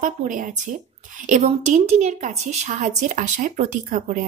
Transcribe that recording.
পড়ে আছে এবং টিনটিনের কাছে সাহায্যের আশায় প্রতীক্ষা করে।